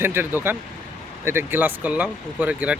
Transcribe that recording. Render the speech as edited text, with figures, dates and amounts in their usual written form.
দোকান, এটা গ্লাস করলাম, উপরে।